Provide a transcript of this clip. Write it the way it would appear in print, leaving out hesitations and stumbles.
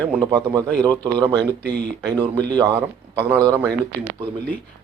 முன்ன பார்த்த மாதிரி தான் 21 கிராம் 500 மில்லி ஆரம், 14 கிராம் 530 மில்லி.